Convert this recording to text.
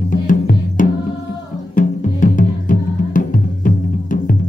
(no speech)